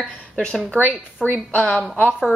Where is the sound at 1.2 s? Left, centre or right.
Left.